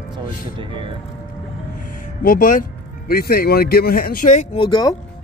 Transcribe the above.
It's always good to hear. Well, bud, what do you think? You want to give him a handshake? We'll go?